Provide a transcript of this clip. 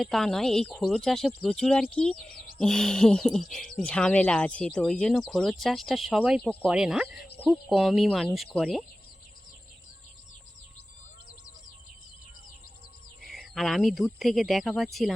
তা নয়, এই খোড়ো চাষে প্রচুর আর কি ঝামেলা আছে, তো ওই জন্য খোড়ো চাষটা সবাই করে না, খুব কমই মানুষ করে। আর আমি দূর থেকে দেখা পাচ্ছিলাম।